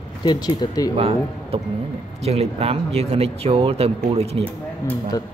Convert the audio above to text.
电器的第五。 បាទទុកហ្នឹងជើងលេខ5យើង connect ចូលទៅអំពូលដូចគ្នា។ ទៅ。